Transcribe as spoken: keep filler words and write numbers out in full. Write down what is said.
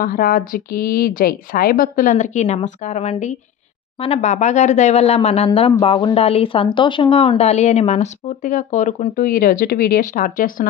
మహారాజ్కి జై. సాయి భక్తులందరికీ నమస్కారం అండి. మన బాబాగారి దయ వల్ల మనందరం బాగుండాలి, సంతోషంగా ఉండాలి అని మనస్ఫూర్తిగా కోరుకుంటూ ఈ రోజుటి వీడియో స్టార్ట్ చేస్తున్నాను.